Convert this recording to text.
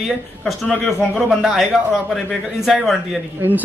है, कस्टमर के लिए फोन करो, बंदा आएगा और आपका रिपेयर कर, इनसाइड वारंटी यानी कि।